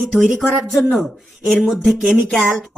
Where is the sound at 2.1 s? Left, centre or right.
Centre.